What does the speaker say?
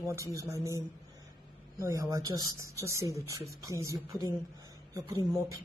Want to use my name. No, Yawa, just say the truth, please. You're putting more people.